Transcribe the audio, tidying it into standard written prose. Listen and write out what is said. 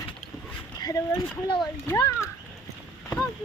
Hadi bakalım. Ya.